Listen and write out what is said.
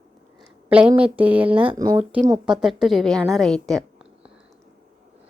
Plain മെറ്റീരിയലിന് 138 രൂപയാണ് rate.